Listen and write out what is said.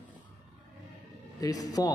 There is form.